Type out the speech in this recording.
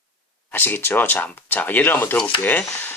아시겠죠? 자, 예를 한번 들어볼게.